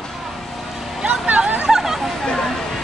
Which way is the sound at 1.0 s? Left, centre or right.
Right.